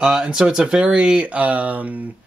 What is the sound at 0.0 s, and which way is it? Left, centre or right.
Speech, centre.